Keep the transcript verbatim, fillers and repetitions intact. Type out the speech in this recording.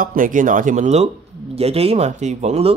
Này kia nọ thì mình lướt giải trí mà thì vẫn lướt.